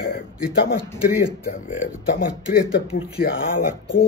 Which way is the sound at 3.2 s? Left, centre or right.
Left.